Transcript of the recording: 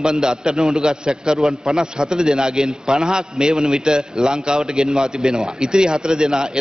සම්බන්ධ අත්අඩංගුවට ගත් සැකකරුවන් 54 දෙනාගෙන් 50ක් මේ වන විට ලංකාවට ගෙන්වා තිබෙනවා. ඉතිරි 4 දෙනා.